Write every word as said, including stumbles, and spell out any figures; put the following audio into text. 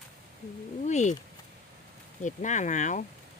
อุ้ย เห็ดหน้าหนาว